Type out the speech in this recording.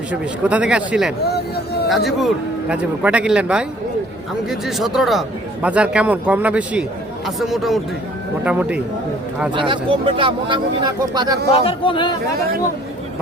220। কোথা থেকে আসছিলেন? গাজীপুর। গাজীপুর। কয়টা কিনলেন ভাই? আমি কিনছি 17টা। বাজার কেমন, কম না বেশি? আছে মোটামুটি। মোটামুটি। আচ্ছা আচ্ছা। কম বেটা, মোটামুটি না কম, বাজার কম।